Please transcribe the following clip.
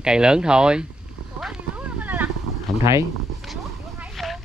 Cây lớn thôi. Không thấy.